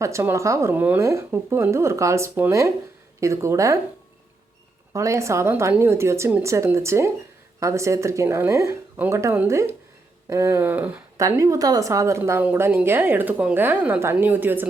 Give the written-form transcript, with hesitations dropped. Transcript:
பச்சை மிளகா ஒரு 3, உப்பு வந்து ஒரு 1/4 ஸ்பூனு. இது கூட பழைய சாதம் தண்ணி ஊற்றி வச்சு மிச்சம் இருந்துச்சு, அதை சேர்த்துருக்கேன் நான். உங்கள்கிட்ட வந்து தண்ணி ஊற்றாத சாதம் இருந்தாலும் கூட நீங்கள் எடுத்துக்கோங்க. நான் தண்ணி ஊற்றி வச்சு.